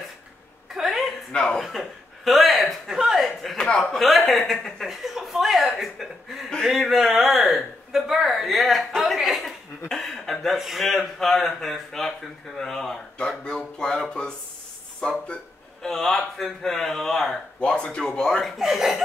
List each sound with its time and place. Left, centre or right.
0.7 s a sound: centre
1.3 s speech: centre
1.6 s a man's voice: centre
3.9 s a man's voice: centre
17.6 s speech: centre
18.6 s a man's voice: centre